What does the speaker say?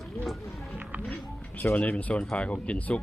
โซนนี้เป็นโซนขายของกินสุก